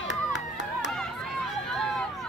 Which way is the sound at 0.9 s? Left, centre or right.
Centre.